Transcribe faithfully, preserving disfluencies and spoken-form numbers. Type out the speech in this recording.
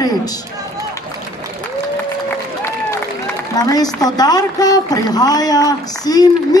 Namesto Darka prihaja sin.